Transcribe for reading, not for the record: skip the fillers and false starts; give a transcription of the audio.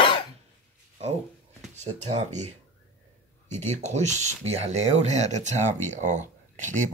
Og så tager vi i det kryds, vi har lavet her, der tager vi og klipper.